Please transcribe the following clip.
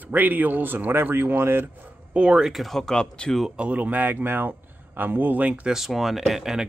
radials and whatever you wanted, or it could hook up to a little mag mount. We'll link this one and a